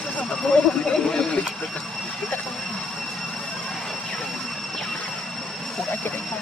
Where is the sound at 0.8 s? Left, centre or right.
Left.